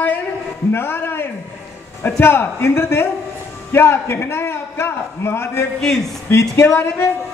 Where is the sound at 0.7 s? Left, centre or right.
Left.